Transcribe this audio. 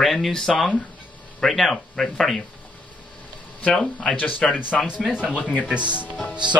Brand new song right now, right in front of you. So, I just started Songsmith. I'm looking at this song.